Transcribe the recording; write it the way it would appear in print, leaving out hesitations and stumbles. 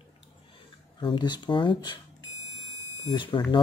From this point to this point. Now.